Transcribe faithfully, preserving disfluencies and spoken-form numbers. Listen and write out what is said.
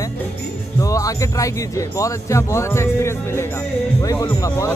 तो आके ट्राई कीजिए, बहुत अच्छा बहुत अच्छा एक्सपीरियंस मिलेगा, वही बोलूँगा बहुत।